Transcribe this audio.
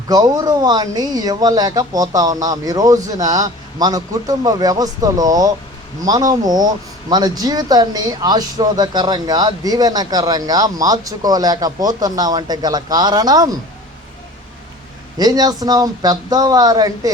గౌరవాన్ని ఇవ్వలేకపోతా ఉన్నాం. ఈ రోజున మన కుటుంబ వ్యవస్థలో మనము మన జీవితాన్ని ఆశీర్వాదకరంగా, దీవెనకరంగా మార్చుకోలేకపోతున్నామంటే గల కారణం ఏం చేస్తున్నాం? పెద్దవారంటే.